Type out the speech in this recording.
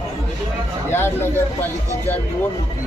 या नगरपालिकेच्या निवडणुकीत.